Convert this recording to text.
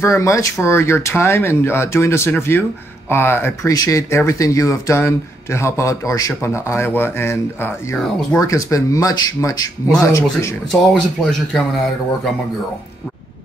Very much for your time and doing this interview. I appreciate everything you have done to help out our ship on the Iowa, and your work has been much, much, much appreciated. It's always a pleasure coming out here to work on my girl.